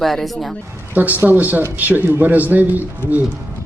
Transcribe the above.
Березня. Так сталося, що і в березневі дні.